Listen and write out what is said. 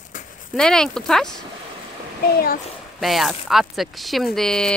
Ne renk bu taş? Beyaz. Beyaz. Attık. Şimdi.